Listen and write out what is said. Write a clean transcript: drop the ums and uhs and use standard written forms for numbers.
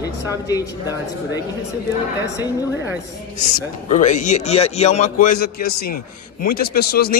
A gente sabe de entidades por aí que receberam até 100 mil reais. Né? E é uma coisa que, assim, muitas pessoas nem